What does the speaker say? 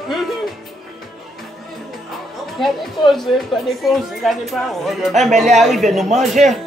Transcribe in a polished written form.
Gade koze, gade koze, gade pawòl. Enben, lè a rive nou manje.